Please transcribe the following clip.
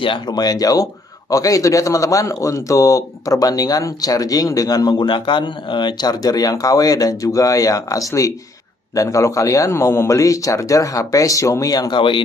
Ya, lumayan jauh. Oke, itu dia teman-teman untuk perbandingan charging dengan menggunakan charger yang KW dan juga yang asli. Dan kalau kalian mau membeli charger HP Xiaomi yang KW.